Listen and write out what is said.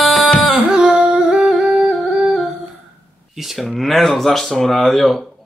Iskreno, ne znam zašto sam uradio.